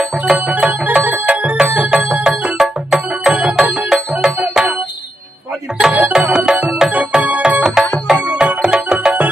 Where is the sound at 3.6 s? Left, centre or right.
Right.